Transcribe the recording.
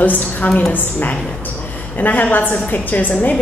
Post-communist magnet. And I have lots of pictures, and maybe